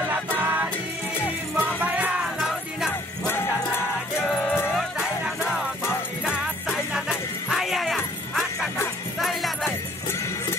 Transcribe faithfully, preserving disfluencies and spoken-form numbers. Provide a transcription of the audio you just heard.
पारी म माया लाउँदिन, वर्षा लाग्यो। साइला नपाउँदिन, साइला दाइ आइया आकाका साइला दाइ।